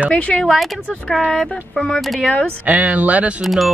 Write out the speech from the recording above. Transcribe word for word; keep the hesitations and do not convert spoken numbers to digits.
Make sure you like and subscribe for more videos. And let us know.